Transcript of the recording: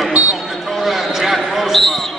Macomb, Dakota, and Jack Rosema.